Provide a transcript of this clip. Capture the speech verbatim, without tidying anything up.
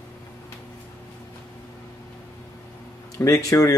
Make sure